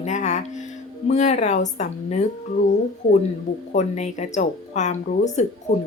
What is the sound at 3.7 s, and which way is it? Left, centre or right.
A woman's voice, left.